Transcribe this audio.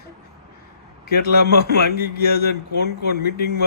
કેટલામાં માંગી ગયા છે ને કોણ કોણ મિટિંગમાં.